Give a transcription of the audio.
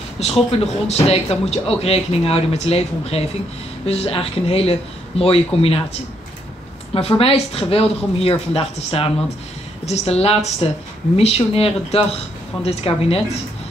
Een schop in de grond steekt, dan moet je ook rekening houden met de leefomgeving. Dus het is eigenlijk een hele mooie combinatie. Maar voor mij is het geweldig om hier vandaag te staan, want het is de laatste missionaire dag van dit kabinet.